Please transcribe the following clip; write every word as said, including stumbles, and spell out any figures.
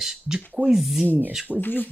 De coisinhas, coisinhas.